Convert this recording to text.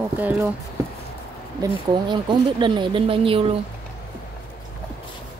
Ok luôn. Đinh cuộn em cũng không biết đinh này đinh bao nhiêu luôn.